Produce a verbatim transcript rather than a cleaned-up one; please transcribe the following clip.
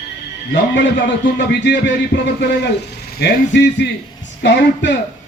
നമ്മൾ നടത്തുന്ന വിജയഭേരി പ്രവർത്തനങ്ങൾ, N C C, scout.